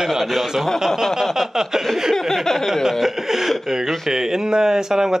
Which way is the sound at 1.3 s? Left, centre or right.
Centre.